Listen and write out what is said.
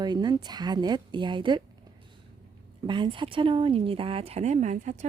있는 자넷 이 아이들 14,000원입니다. 자넷 14,000원.